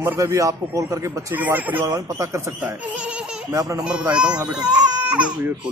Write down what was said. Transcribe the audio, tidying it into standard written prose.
Number पर भी आपको कॉल करके बच्चे के बारे, परिवार के बारे में पता कर सकता है। मैं अपना नंबर बता देता हूँ। हाँ बेटा, ये।